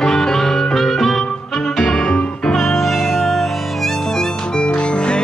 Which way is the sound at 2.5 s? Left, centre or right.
Centre.